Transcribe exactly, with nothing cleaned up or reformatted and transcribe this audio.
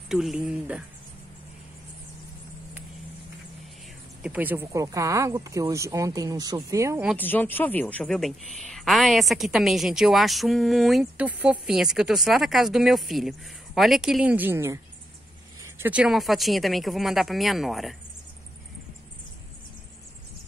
Linda. Depois eu vou colocar água, porque hoje, ontem não choveu. Ontem de ontem choveu, choveu bem. Ah, essa aqui também, gente, eu acho muito fofinha. Essa que eu trouxe lá da casa do meu filho. Olha que lindinha. Deixa eu tirar uma fotinha também que eu vou mandar pra minha nora.